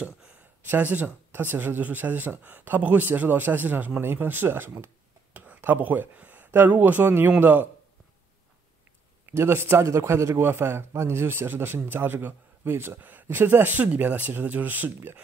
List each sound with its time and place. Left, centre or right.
0.7 s speech: right
9.3 s a man's voice: right